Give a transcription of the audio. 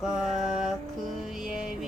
그의.